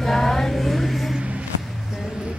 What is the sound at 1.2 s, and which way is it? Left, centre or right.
Music, right.